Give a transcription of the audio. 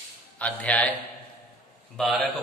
अध्याय 12 को।